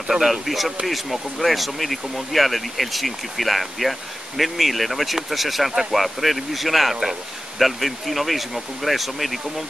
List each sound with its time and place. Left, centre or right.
0.1 s speech: centre